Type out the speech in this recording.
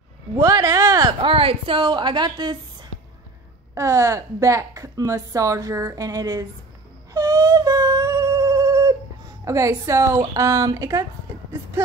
What up? All right, so I got this back massager and it is heaven. Okay, so it got this pillow.